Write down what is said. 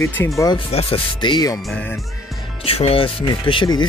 15 bucks, that's a steal, man. Trust me, especially this.